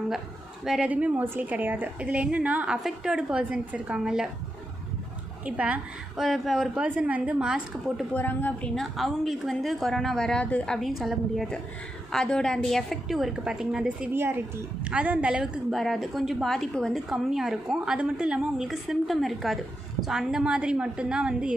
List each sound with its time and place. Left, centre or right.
0.8 s a woman's voice: right
5.4 s a woman's voice: centre
6.1 s speech: centre
6.8 s a woman's voice: centre
8.1 s a woman's voice: left
8.9 s a woman's voice: centre
14.1 s speech: right
14.9 s a woman's voice: centre
15.7 s speech: centre
17.1 s a woman's voice: centre
18.7 s a woman's voice: centre